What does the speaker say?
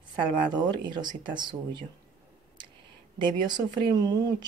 Salvador y Rosita Suyo. Debió sufrir mucho.